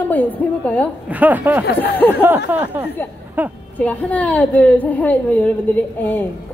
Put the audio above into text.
한번 연습해볼까요? 진짜 제가 하나 둘 셋 하면 여러분들이 앵.